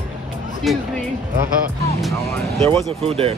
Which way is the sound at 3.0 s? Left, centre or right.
Right.